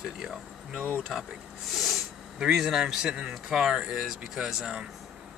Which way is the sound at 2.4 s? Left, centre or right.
Centre.